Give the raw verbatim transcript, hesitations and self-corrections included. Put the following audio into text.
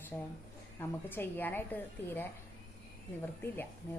പക്ഷേ നമുക്ക് ചെയ്യാനായിട്ട് തീരെ നിവൃത്തിയില്ല.